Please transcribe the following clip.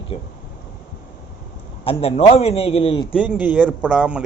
அந்த நோவினைகளில் தீங்கு ஏற்படாமல்.